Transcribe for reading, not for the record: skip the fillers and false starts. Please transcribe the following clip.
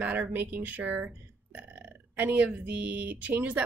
Matter of making sure any of the changes that